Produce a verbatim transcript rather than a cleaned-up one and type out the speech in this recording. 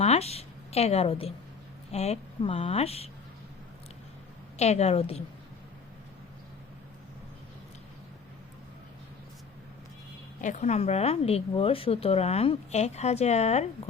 মাস এগারো দিন, এক মাস এগারো দিন। এখন আমরা লিখব, সুতরাং এক হাজার।